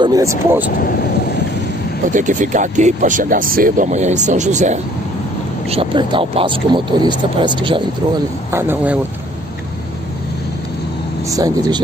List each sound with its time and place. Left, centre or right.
0.0 s speech: centre
2.1 s speech: right; by 9.0 s centre
11.2 s speech: centre